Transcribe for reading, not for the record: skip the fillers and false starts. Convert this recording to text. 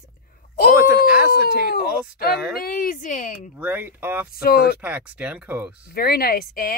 Oh, it's an acetate all-star. Amazing. Right off the first pack, Stamkos. Very nice.